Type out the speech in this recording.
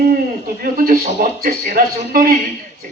তুমিও তো যে সবার চেয়ে সেরা সুন্দরী।